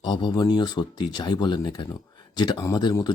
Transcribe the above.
অভাবনীয় সত্যি যাই বলেন না কেন, যেটা আমাদের মতো।